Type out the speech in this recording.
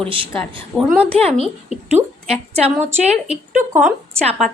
পরিষ্কার। ওর মধ্যে আমি একটু 1 চামচের একটু কম চা পাতা।